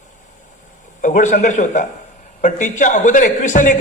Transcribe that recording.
अवघड संघर्ष होता, पण तिच्या अगोदर 21 साली.